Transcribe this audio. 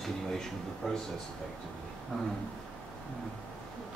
Continuation of the process, effectively.